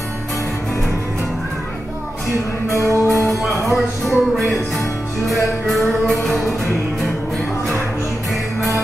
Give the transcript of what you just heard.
Didn't know my heart's for rent till that girl came and went. She came out.